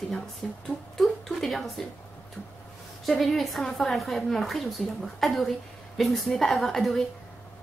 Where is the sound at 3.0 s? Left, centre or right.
Centre.